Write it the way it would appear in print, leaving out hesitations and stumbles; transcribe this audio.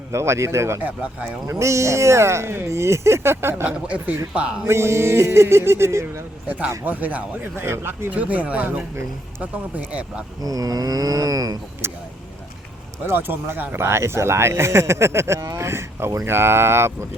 แล้วก็สวัสดีเตือนก่อน แอบรักใคร นี่ นี่ แอบรักกับพวก FC หรือเปล่า นี่ แต่ถามพ่อเคยถามว่า แอบรักนี่ ชื่อเพลงอะไรลูกก็ต้องเป็นเพลงแอบรัก อืม ปกติอะไรอย่างเงี้ยนะไว้รอชมแล้วกัน ร้ายไอ้เสือร้าย ขอบคุณครับสวัสดี